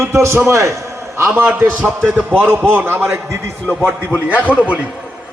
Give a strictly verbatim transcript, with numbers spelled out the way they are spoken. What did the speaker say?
যুদ্ধের সময় আমার যে সবচাইতে বড় বোন, আমার এক দিদি ছিল, বড়দি বলি, এখনো বলি।